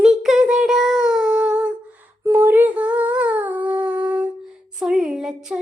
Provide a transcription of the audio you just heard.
நிக்குதடா முருகா சொல்ல.